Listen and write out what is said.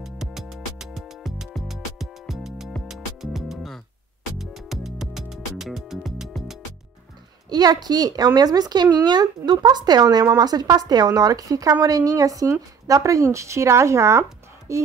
E aqui é o mesmo esqueminha do pastel, né? Uma massa de pastel. Na hora que ficar moreninha assim, dá pra gente tirar já e